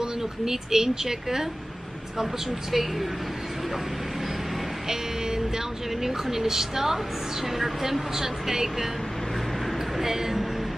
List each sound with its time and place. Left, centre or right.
0.0 s speech: centre
2.7 s speech: centre
6.0 s speech: centre
9.9 s speech: centre